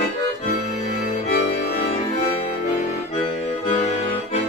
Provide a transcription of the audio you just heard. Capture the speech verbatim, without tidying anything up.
(no speech)